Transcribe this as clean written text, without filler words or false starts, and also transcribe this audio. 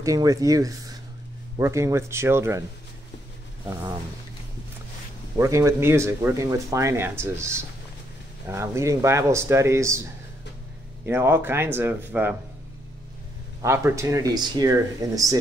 Working with youth, working with children, working with music, working with finances, leading Bible studies, all kinds of opportunities here in the city.